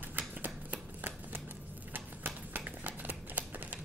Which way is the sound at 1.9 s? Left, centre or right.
Right.